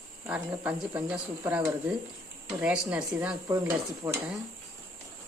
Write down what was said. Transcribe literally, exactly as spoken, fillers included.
பாருங்கள், பஞ்சு பஞ்சாக சூப்பராக வருது. ரேஷன் அரிசி தான், புழுங்கல் அரிசி போட்டேன்.